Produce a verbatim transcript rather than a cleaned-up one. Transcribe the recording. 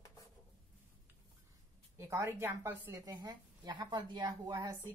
एक और एग्जाम्पल्स लेते हैं। यहाँ पर दिया हुआ है।